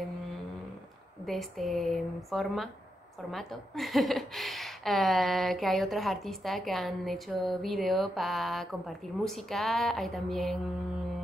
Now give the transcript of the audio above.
De este formato, que hay otros artistas que han hecho vídeo para compartir música, hay también.